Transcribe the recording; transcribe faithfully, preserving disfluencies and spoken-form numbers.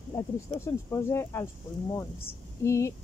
La tristor se'ns posa als pulmons i